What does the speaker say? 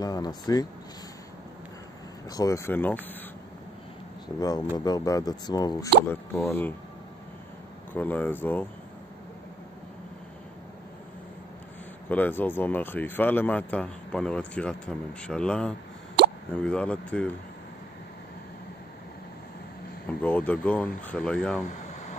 הנשיא, רחוב יפה נוף, שכבר מדבר בעד עצמו והוא שולט פה על כל האזור. כל האזור זה אומר חיפה למטה, פה אני רואה את קריית הממשלה, מגדל הטיל, ממגורות דגון, חיל הים.